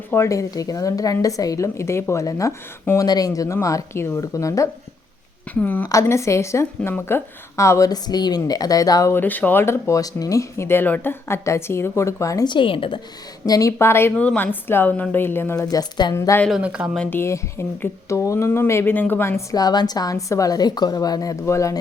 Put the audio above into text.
Fold ചെയ്തിട്ടിരിക്കുന്നത്. അതുകൊണ്ട് രണ്ട് സൈഡിലും ഇതേപോലെ ഒന്ന് 3.5 ഇഞ്ചൊന്ന് മാർക്ക് ചെയ്ത് കൊടുക്കുന്നുണ്ട്. അതിനുശേഷം നമുക്ക് ആ ഒരു സ്ലീവിന്റെ, അതായത് ആ ഒരു ഷോൾഡർ പോർഷനിന് ഇതേലോട്ട് അറ്റാച്ച് ചെയ്ത് കൊടുക്കുകയാണ് ചെയ്യേണ്ടത്. ഞാൻ ഈ പറയുന്നത് മനസ്സിലാവുന്നുണ്ടോ ഇല്ലയെന്നുള്ളത് ജസ്റ്റ് എന്തായാലും ഒന്ന് കമൻറ്റ് ചെയ്യേ. എനിക്ക് തോന്നുന്നു മേ ബി നിങ്ങൾക്ക് മനസ്സിലാവാൻ ചാൻസ് വളരെ കുറവാണ്. അതുപോലാണ്.